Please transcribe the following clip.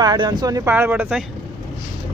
पहाड जान्छु अनि पहाडबाट चाहिँ।